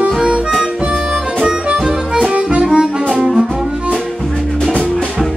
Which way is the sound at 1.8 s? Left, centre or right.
Centre.